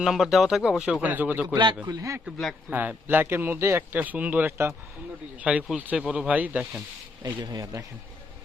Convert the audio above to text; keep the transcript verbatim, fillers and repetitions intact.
Number দেওয়া থাকবে, অবশ্যই ওখানে যোগাযোগ করে নেবেন। ব্ল্যাক খুল, হ্যাঁ, একটু ব্ল্যাক। হ্যাঁ, ব্ল্যাকের মধ্যে একটা সুন্দর একটা শাড়ি খুলছে বড় ভাই, দেখেন। এই যে ভাইয়া দেখেন।